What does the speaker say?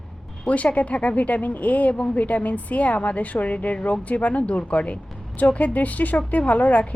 পুঁইশাকে থাকা vitamin A এবং vitamin C আমাদের শরীরের রোগ জীবাণু দূর করে, চোখের দৃষ্টিশক্তি ভালো রাখে।